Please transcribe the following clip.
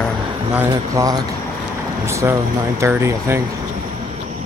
9 o'clock or so, 9:30 I think.